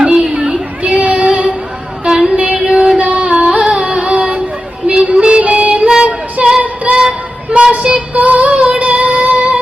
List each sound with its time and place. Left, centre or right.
0.0 s a sound: right
0.8 s child singing: right
2.0 s a sound: centre
2.6 s music: right
3.2 s music: right
5.4 s music: right
6.1 s female singing: right
6.9 s music: right
7.8 s child singing: right
8.4 s music: right
8.8 s music: right